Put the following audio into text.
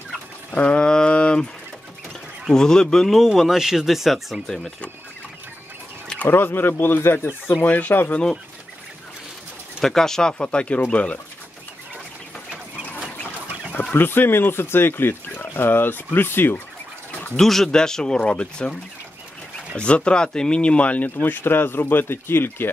В глибину вона 60 см. Розміри були взяті з самої шафи, ну, така шафа, так і робили. Плюси, мінуси цієї клітки. З плюсів: дуже дешево робиться. Затрати мінімальні, тому що треба зробити тільки